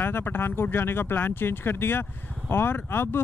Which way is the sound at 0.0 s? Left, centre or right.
Left.